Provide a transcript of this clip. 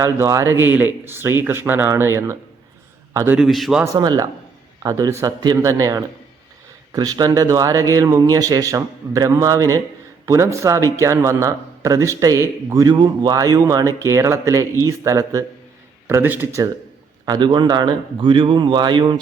ദ്വാരകയിലെ ശ്രീകൃഷ്ണനാണ് എന്ന്. അതൊരു വിശ്വാസമല്ല, അതൊരു സത്യം തന്നെയാണ്. കൃഷ്ണന്റെ ദ്വാരകയിൽ മുങ്ങിയ ശേഷം ബ്രഹ്മാവിന് പുനഃസ്ഥാപിക്കാൻ വന്ന പ്രതിഷ്ഠയെ ഗുരുവും വായുവുമാണ് കേരളത്തിലെ ഈ സ്ഥലത്ത് പ്രതിഷ്ഠിച്ചത്. അതുകൊണ്ടാണ് ഗുരുവും വായുവും.